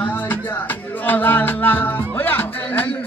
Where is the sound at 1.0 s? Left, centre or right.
Left.